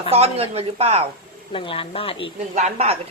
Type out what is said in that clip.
ซ่อนเงินไว้หรือเปล่า 1 ล้านบาทอีก 1 ล้านบาท.